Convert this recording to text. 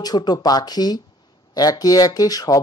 ছোট পাখি একে একে সব।